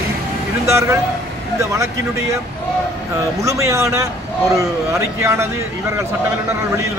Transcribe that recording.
இருந்தார்கள். இந்த வழக்கினுடைய முழுமையான ஒரு அறிக்கையானது இவர்கள் சட்ட வல்லுநர்கள் வெளியில்.